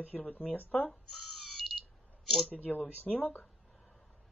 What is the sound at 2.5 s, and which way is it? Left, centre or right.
Speech, left.